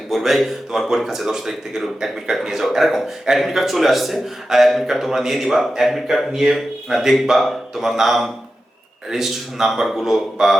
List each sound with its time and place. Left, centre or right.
0.1 s a man's voice: centre